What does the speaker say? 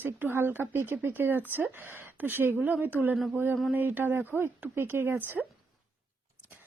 একটু হালকা পেকে পেকে যাচ্ছে, তো সেইগুলো আমি তুলে নেবো। যেমন এইটা দেখো একটু পেকে গেছে।